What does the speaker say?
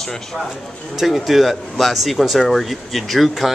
Take me through that last sequence there where you drew